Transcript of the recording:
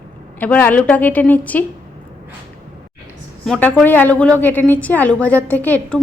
এবার আলুটা কেটে নিচ্ছি। মোটা করেই আলুগুলো কেটে নিচ্ছি, আলু ভাজার থেকে একটু।